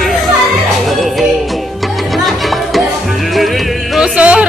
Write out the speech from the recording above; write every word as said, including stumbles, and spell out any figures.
Rusuh.